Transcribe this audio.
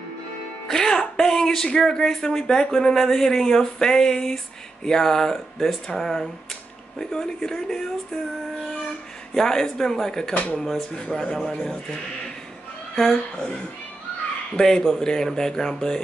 Good up, bang, it's your girl Grace, and we back with another hit in your face. Y'all, this time we're going to get our nails done. Y'all, it's been like a couple of months before I got my nails done. Huh? Babe over there in the background, but